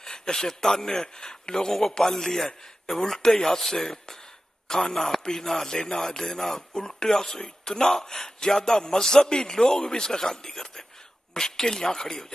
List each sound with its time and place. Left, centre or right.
0.0 s speech: left
1.0 s a man's voice: left
1.7 s speech: centre
2.0 s a man's voice: centre